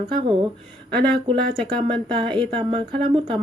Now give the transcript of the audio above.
saṅgaho, anākulā ca kammantā, etammaṅgalamuttamaṃ.